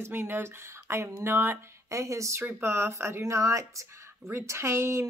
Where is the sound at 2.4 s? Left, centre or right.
Right.